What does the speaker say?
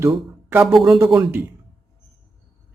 কাব্যগ্রন্থ কোনটি?